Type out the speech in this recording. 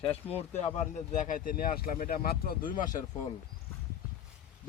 শেষ মুহূর্তে আবার দেখাইতে নিয়ে আসলাম, এটা মাত্র 2 মাসের ফল।